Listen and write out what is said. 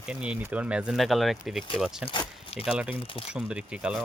নিয়ে নিতে পারেন। ম্যাজেন্ডা কালার একটি দেখতে পাচ্ছেন, এই কালারটা কিন্তু খুব সুন্দর একটি কালার।